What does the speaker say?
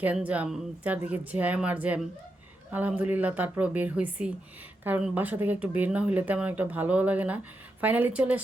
গ্যাঞ্জাম, চারদিকে জ্যাম আর জ্যাম। আলহামদুলিল্লাহ তারপরও বের হয়েছি, কারণ বাসা থেকে একটু বের না হইলে তেমন একটা ভালো লাগে না। ফাইনালি চলে।